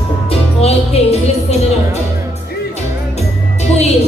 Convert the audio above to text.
All kings, listen it up. Queen.